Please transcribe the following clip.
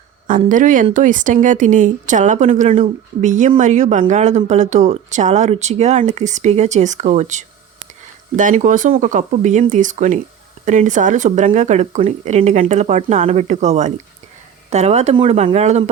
అందరూ ఎంతో ఇష్టంగా తినే చల్ల పునుగులను బియ్యం మరియు బంగాళదుంపలతో చాలా రుచిగా అండ్ క్రిస్పీగా చేసుకోవచ్చు. దానికోసం ఒక కప్పు బియ్యం తీసుకొని 2 సార్లు శుభ్రంగా కడుక్కొని 2 గంటల పాటు నానబెట్టుకోవాలి. తర్వాత 3 బంగాళదుంపలు.